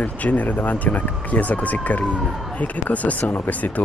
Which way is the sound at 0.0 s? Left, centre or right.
Left.